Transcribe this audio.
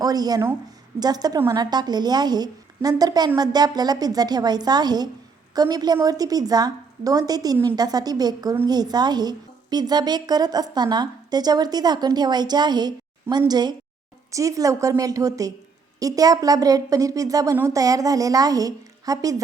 Oregano जास्त प्रमाणात टाकलेली आहे. नंतर पॅनमध्ये आपल्याला पिझ्झा ठेवायचा आहे. कमी फ्लेमवरती पिझ्झा 2 ते 3 मिनिटांसाठी बेक करून घ्यायचा आहे. पिझ्झा बेक करत असताना त्याच्यावरती झाकण ठेवायचे आहे, म्हणजे चीज लवकर मेल्ट होते. इथे आपला ब्रेड पनीर पिझ्झा बनवून तयार झालेला आहे. हा पिझ्झा.